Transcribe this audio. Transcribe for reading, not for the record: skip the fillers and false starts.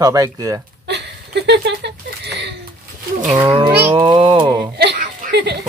ເຂົ້າໃບເກືອ. ໂອ້.